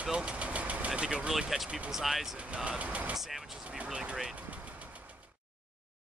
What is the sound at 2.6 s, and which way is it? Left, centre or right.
Speech, right.